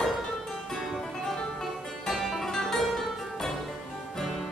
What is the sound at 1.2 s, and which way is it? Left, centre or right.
Music, centre.